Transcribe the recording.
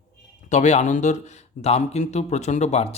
তবে আনন্দর দাম কিন্তু প্রচণ্ড বাড়ছে।